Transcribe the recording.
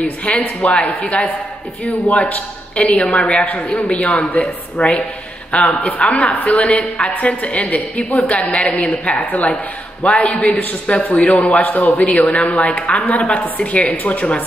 Hence why, if you watch any of my reactions, even beyond this, right? If I'm not feeling it, I tend to end it. People have gotten mad at me in the past. They're like, why are you being disrespectful? You don't want to watch the whole video. And I'm like, I'm not about to sit here and torture myself.